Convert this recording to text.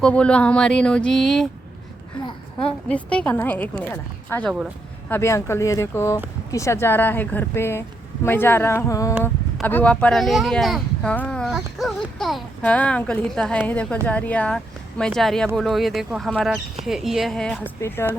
को बोलो हमारी नोजी. हाँ, दिसते का नहीं? एक मिनट, आ जाओ. बोलो. अभी अंकल, ये देखो, किशा जा रहा है घर पे, मैं जा रहा हूँ. अभी वापरा ले लिया है. हाँ. हाँ, अंकल हिता है. ये देखो, जा रिया, मैं जा रिया. बोलो. ये देखो, हमारा ये है हॉस्पिटल.